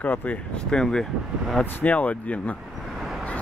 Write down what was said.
Плакаты, стенды отснял отдельно.